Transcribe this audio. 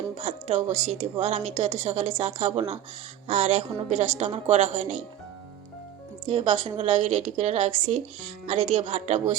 ভাতটাও বসিয়ে দেবো। আর আমি তো এত সকালে চা খাবো না, আর এখনও ব্রাশটা আমার করা হয় নাই। বাসনগুলো আগে রেডি করে রাখছি, আর এদিকে ভাতটা বসিয়ে।